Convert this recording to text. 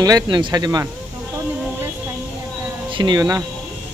Le nwng saide man? Doctor ni mung le saimaya ta. Sinio na?